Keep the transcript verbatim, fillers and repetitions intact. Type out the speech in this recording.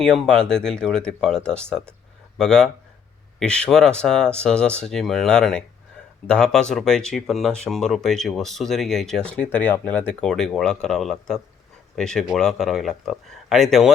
नियम पाळता येतील तेवढे ते पाळत असतात. बघा, ईश्वर असा सहजासहजी मिळणार नाही. दहा पाच रुपयाची, पन्नास शंभर रुपयाची वस्तू जरी घ्यायची असली तरी आपल्याला ते कवडे गोळा करावं लागतात, पैसे गोळा करावे लागतात आणि तेव्हा.